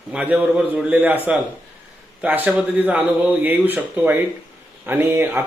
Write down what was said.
माझ्याबरोबर जोडलेले असाल तर अशा पद्धतीचा अनुभव येऊ शकतो वाईट. आणि.